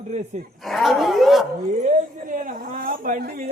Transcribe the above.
Dress ఏంది? నేను ఆ బండి మీద.